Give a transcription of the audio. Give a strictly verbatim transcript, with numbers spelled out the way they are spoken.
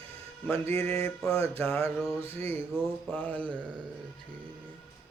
મંદિરે પધારો શ્રી ગોપાલજી.